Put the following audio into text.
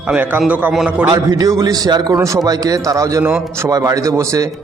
আমি একান্ত কামনা করি। আর ভিডিওগুলি শেয়ার করুন সবাইকে, তারাও যেন সবাই বাড়িতে বসে।